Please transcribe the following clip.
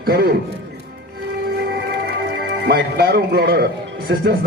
கரூர். எல்லாரும் உங்களோட சிஸ்டர்ஸ்.